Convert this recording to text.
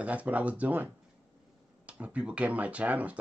That's what I was doing. When people came to my channel,